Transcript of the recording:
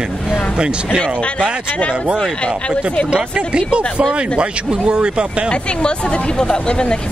And things, you know, that's what I worry about. But the productive people, fine. Why should we worry about them? I think most of the people that live in the